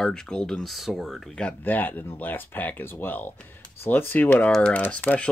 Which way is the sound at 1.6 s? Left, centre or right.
Left.